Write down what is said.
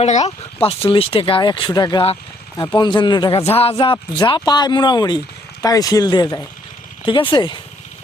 টাকা, 45 টাকা, 100 টাকা, 55 টাকা, যা যা যা পায় মোটামুটি তাই সিল দিয়ে দেয়, ঠিক আছে।